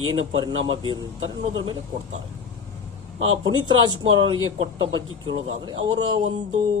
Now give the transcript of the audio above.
ಏನು ಪರಿಣಾಮ ಬೀರಿರ್ತಾರೆ ಅನ್ನೋದ್ರ ಮೇಲೆ ಕೊಡ್ತಾರೆ. ಪುನೀತ್ ರಾಜ್ಕುಮಾರ್ ಅವರಿಗೆ ಕೊಟ್ಟ ಬಗ್ಗೆ ಕೇಳೋದಾದರೆ, ಅವರ ಒಂದು.